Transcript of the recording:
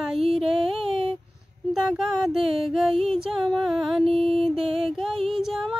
रे, दगा दे गई जवानी, दे गई जवानी।